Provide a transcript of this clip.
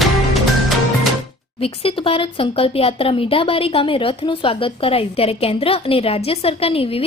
વિકસિત ભારત સંકલ્પ યાત્રા મીઠાબારી ગામે રથનું સ્વાગત કરાયું, ત્યારે કેન્દ્ર અને રાજ્ય સરકારની વિવિધ